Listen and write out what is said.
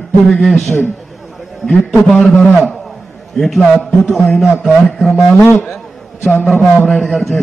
Irrigation, గిట్టుబాటు ధర, ఇట్లా అద్భుతమైన కార్యక్రమాలు చంద్రబాబు నాయుడు గారు చేశారు.